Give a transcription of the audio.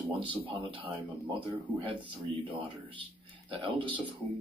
Once upon a time a mother who had three daughters, the eldest of whom